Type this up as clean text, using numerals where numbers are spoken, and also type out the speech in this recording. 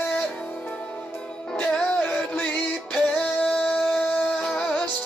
Deadly pest.